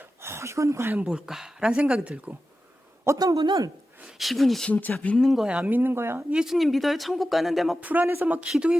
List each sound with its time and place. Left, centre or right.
0.2 s speech: right
1.0 s speech: centre
1.7 s speech: centre
3.2 s a man's voice: right
4.0 s speech: centre
4.7 s speech: left
5.1 s speech: centre
5.5 s speech: centre
5.7 s speech: right
6.3 s speech: centre
7.8 s speech: right
8.0 s speech: right
8.5 s speech: centre